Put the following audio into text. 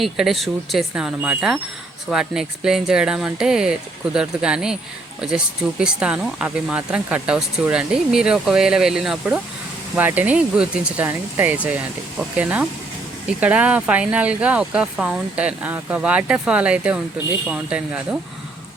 ఇక్కడే షూట్ చేసినాం అనమాట. సో వాటిని ఎక్స్ప్లెయిన్ చేయడం అంటే కుదరదు, కానీ జస్ట్ చూపిస్తాను. అవి మాత్రం కట్అవుట్స్ చూడండి. మీరు ఒకవేళ వెళ్ళినప్పుడు వాటిని గుర్తించడానికి ట్రై చేయండి, ఓకేనా. ఇక్కడ ఫైనల్గా ఒక ఫౌంటైన్, ఒక వాటర్ ఫాల్ అయితే ఉంటుంది, ఫౌంటైన్ కాదు.